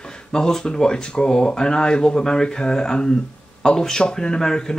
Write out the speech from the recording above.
My husband wanted to go, and I love America, and I love shopping in America.